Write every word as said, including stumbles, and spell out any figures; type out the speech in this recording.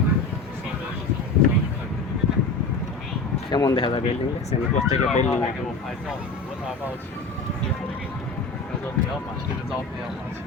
কেমন দেখা যায় বিল্ডিং দেখছেন? উপর থেকে বিল্ডিং। 给我拍照，问他多少钱，他说你要买这个照片要花钱。